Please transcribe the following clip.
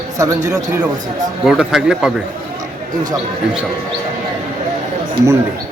70366। গরুটা থাকলে পাবে? ইনশাল্লাহ। ইনশাল্লাহ। মুন্ডি।